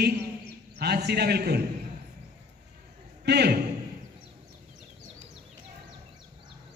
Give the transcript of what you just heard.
हाथ सीधा बिल्कुल। 2।